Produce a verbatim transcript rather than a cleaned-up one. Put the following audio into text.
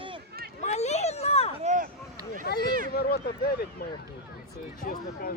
Малина! Ні, так такі ворота дев'ять має бути. Це, чесно кажучи.